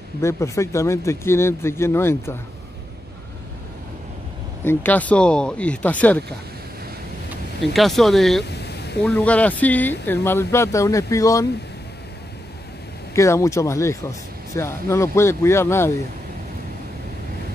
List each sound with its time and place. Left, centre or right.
0.2 s speech: centre
4.6 s speech: centre
7.7 s speech: centre
8.5 s a sound: left
9.0 s speech: centre
13.1 s speech: centre